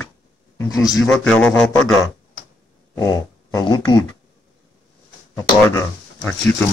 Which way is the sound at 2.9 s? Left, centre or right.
Centre.